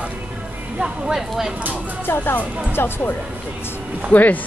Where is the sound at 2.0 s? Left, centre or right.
Left.